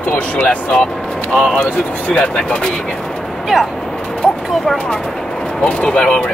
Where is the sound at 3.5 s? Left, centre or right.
Centre.